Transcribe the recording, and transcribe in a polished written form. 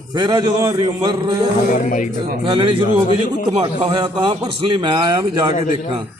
فیر آ جدوں رومر پھیلنی شروع ہو گئی جی، کوئی دھماکہ ہویا، تاں پرسنلی میں آیا وی جا کے دیکھاں۔